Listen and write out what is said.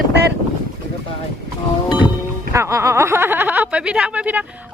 เต้น เอา เอาไปพี่ทักไปพี่ทัก